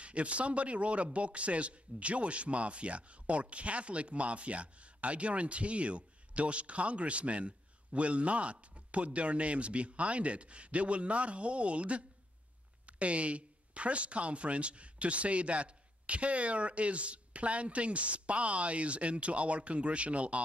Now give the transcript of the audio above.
If somebody wrote a book says Jewish mafia or Catholic mafia, I guarantee you those congressmen will not put their names behind it. They will not hold a press conference to say that CAIR is planting spies into our congressional